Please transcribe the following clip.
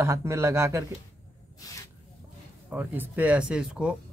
हाथ में लगा करके और इस पे ऐसे इसको।